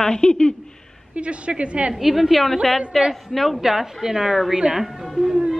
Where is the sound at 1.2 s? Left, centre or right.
Right.